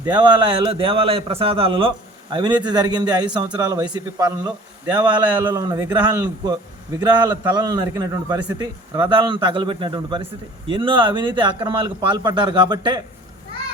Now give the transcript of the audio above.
దేవాలయాల్లో దేవాలయ ప్రసాదాలలో అవినీతి జరిగింది. 5 సంవత్సరాల వైసీపీ పాలనలో దేవాలయాలలో ఉన్న విగ్రహాల తలలను నరికినటువంటి పరిస్థితి, రథాలను తగలబెట్టినటువంటి పరిస్థితి, ఎన్నో అవినీతి అక్రమాలకు పాల్పడ్డారు. కాబట్టే.